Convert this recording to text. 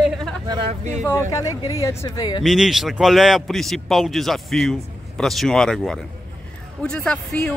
Maravilha. Que bom, que alegria te ver. Ministra, qual é o principal desafio para a senhora agora? O desafio